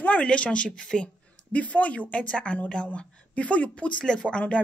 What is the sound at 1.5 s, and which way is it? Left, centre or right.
Speech, left.